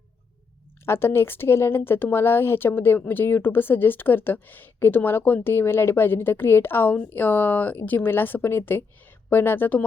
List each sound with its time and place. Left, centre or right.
0.9 s a woman's voice: left